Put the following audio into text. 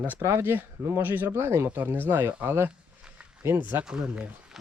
Насправді, ну, може, і зроблений мотор, не знаю, але він заклинив.